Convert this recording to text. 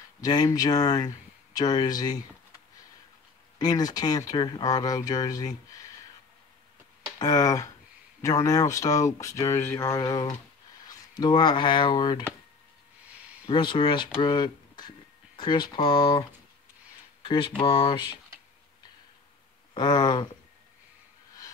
James Young, jersey. Enes Kanter, auto jersey. Jarnell Stokes, jersey auto. Dwight Howard, Russell Westbrook, Chris Paul, Chris Bosh,